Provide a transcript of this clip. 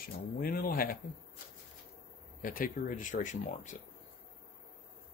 You know when it'll happen. You got to tape your registration marks up.